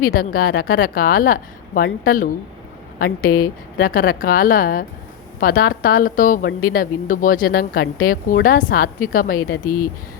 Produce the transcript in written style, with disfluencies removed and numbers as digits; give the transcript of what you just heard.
విధంగా రకరకాల వంటలు అంటే రకరకాల పదార్థాలతో వండిన విందు భోజనం కంటే కూడా సాత్వికమైనది.